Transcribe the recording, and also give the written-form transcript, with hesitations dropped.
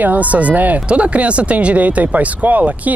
Crianças, né? Toda criança tem direito a ir pra escola aqui.